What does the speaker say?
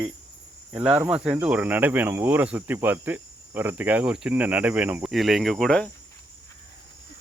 எல்லாருமா சேர்ந்து ஒரு நடைபயணம், ஊரை சுற்றி பார்த்து வர்றதுக்காக ஒரு சின்ன நடைபயணம். இதில் எங்கள் கூட.